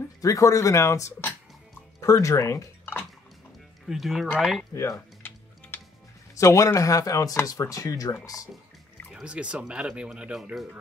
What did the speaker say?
3/4 of an ounce per drink. Are you doing it right? Yeah. So 1.5 ounces for 2 drinks. You always get so mad at me when I don't do it